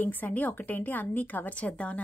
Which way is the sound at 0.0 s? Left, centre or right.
Left.